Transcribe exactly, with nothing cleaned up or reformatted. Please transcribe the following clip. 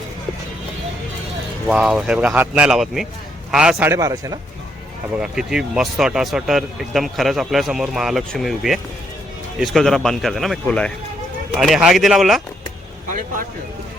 Wow, हे बघा, हात नाही लावत मी. हा साडेबाराशे ना? हा बघा, किती मस्त वाटतं. असं वाटतं एकदम खरंच आपल्यासमोर महालक्ष्मी उभी आहे. इसको जरा बंद कर देना, मैं खोला है. आणि हा कितीला बोलला? साडेपाचशे.